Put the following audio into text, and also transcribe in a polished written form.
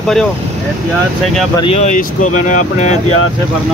भरियो। एहतियात से क्या भरियो, इसको मैंने अपने एहतियात से भरना।